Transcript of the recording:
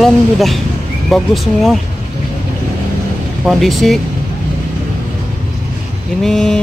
Jalan sudah bagus semua. Kondisi ini.